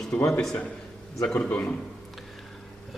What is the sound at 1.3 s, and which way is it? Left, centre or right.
Speech, left.